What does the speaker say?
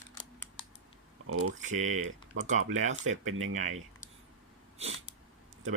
โอเค ประกอบแล้วเสร็จเป็นยังไง จะ